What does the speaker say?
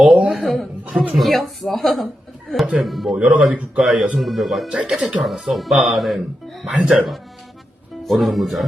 그렇구나. 귀엽어. 하여튼 뭐 여러 가지 국가의 여성분들과 짧게 짧게 만났어. 오빠는 많이 짧아. 어느 정도인지 알아?